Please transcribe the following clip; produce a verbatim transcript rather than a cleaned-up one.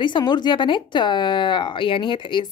هريسه مور دي يا بنات آه، يعني هي.